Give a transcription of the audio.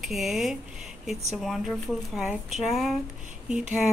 Okay, it's a wonderful fire truck. It has.